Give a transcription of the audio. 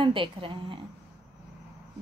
देख रहे हैं।